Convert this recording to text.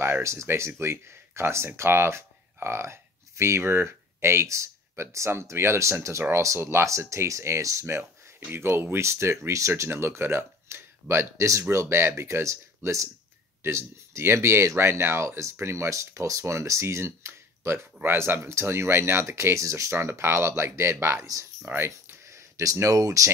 Virus is basically constant cough, fever, aches, but some of the other symptoms are also loss of taste and smell. If you go research it and look it up. But this is real bad because, listen, the NBA is right now is pretty much postponing the season. But as I'm telling you right now, the cases are starting to pile up like dead bodies. All right? There's no change.